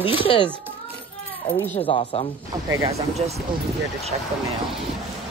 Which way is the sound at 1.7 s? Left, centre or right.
Left.